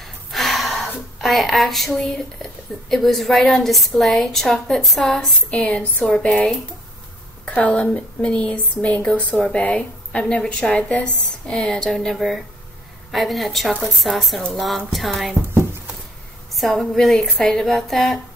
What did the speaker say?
It was right on display, chocolate sauce and sorbet, Calamini's mango sorbet. I've never tried this, and I haven't had chocolate sauce in a long time. So I'm really excited about that.